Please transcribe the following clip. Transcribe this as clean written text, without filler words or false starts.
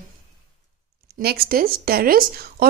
Next is terrace और।